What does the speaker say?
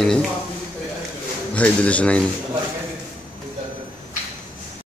وهيدي الجنينة.